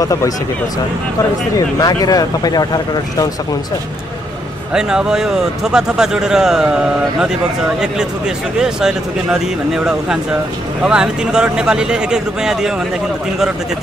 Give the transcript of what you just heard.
त भइसकेको छ, तर यसरी मागेर तपाईँले 18 करोड जुटाउन सक्नुहुन्छ? होइन, अब यो थोपा थोपा जोडेर नदी बग्छ, एकले थुके सुके सयले थुके नदी भन्ने एउटा उखान छ। अब हामी 3 करोड नेपालीले एक एक रुपियाँ दियौँ भनेदेखि त 3 करोड त त्यति।